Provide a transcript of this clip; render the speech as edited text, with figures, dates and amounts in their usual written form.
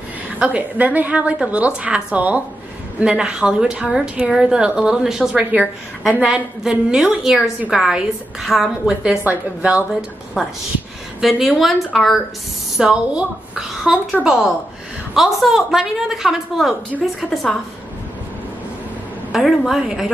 Okay, then they have like the little tassel, and then a Hollywood Tower of Terror, the little initials right here. And then the new ears, you guys, come with this like velvet plush. The new ones are so comfortable. Also, let me know in the comments below, do you guys cut this off? I don't know why. I